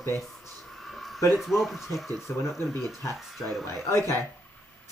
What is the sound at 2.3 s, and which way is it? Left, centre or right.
Speech, left.